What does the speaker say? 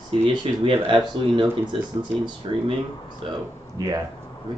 See, the issue is we have absolutely no consistency in streaming, so... Yeah. We